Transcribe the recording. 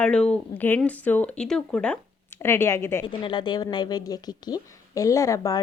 ಗೆಣಸು ಇದು ಕೂಡ ರೆಡಿಯಾಗಿದೆ. ಇದನ್ನೆಲ್ಲ ದೇವರ ನೈವೇದ್ಯಕ್ಕಿಕ್ಕಿ ಎಲ್ಲರ ಬಾಳು.